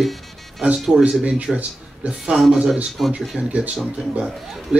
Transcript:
As tourism interests, the farmers of this country can get something back.